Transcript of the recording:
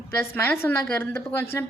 Plus minus ஒன்னாக இந்த பக்கம் வந்துச்சுன்னா.